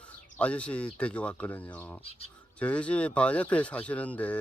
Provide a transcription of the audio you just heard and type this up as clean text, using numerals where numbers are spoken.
아저씨 댁에 왔거든요. 저희 집에 바로 옆에 사시는데.